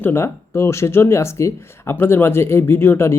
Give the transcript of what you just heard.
না। তো সেজন্য আজকে আপনাদের মাঝে এই ভিডিওটা নিয়ে।